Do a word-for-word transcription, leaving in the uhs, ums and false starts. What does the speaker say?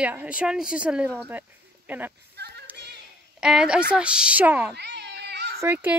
Yeah, Sean is just a little bit in it. And I saw Sean. Freaking.